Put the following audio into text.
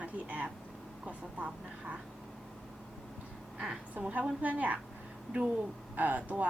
ที่แอป กด stop นะคะ อ่ะ สมมุติถ้าเพื่อนๆอยากดูตัว